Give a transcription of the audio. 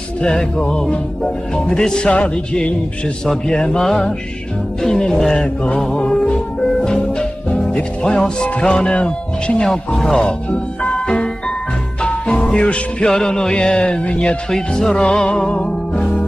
Z tego, gdy cały dzień przy sobie masz innego, gdy w twoją stronę czynię krok, już piorunuje mnie twój wzrok.